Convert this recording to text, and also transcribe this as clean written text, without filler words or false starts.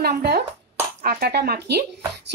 আমরা আটাটা মাখিয়ে।